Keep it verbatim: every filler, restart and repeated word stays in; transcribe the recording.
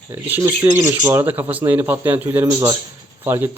E, dişimiz suya girmiş bu arada. Kafasında yeni patlayan tüylerimiz var. Fark